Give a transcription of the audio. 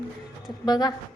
तर बघा.